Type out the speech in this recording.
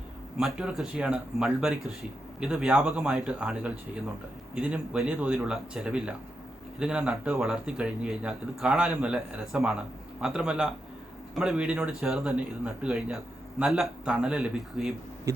മറ്റൊരു കൃഷിയാണ് മൾബറി കൃഷി. ഇത് വ്യാപകമായിട്ട് ആളുകൾ ചെയ്യുന്നുണ്ട്. ഇതിനും വലിയ തോതിലുള്ള ചെലവില്ല. ഇതിങ്ങനെ നട്ട് വളർത്തി കഴിഞ്ഞു കഴിഞ്ഞാൽ ഇത് കാണാനും നല്ല രസമാണ്. മാത്രമല്ല, നമ്മുടെ വീടിനോട് ചേർന്ന് തന്നെ ഇത് നട്ടു കഴിഞ്ഞാൽ നല്ല തണൽ ലഭിക്കുകയും.